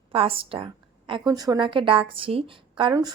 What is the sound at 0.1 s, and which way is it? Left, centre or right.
A woman's voice, right.